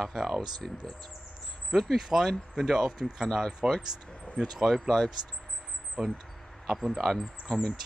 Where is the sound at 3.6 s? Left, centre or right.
Centre.